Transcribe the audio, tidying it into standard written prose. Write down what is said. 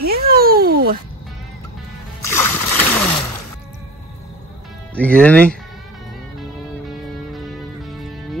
Ew. You get any?